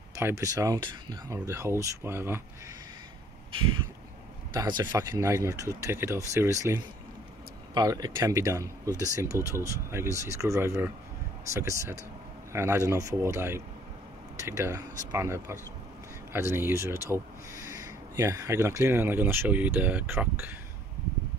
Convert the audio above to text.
Pipe is out, or the hose, whatever. That's a fucking nightmare to take it off, seriously. But it can be done with the simple tools. Like you see, screwdriver, socket set, and I don't know for what I take the spanner, but I didn't use it at all. Yeah, I'm gonna clean it and I'm gonna show you the crack.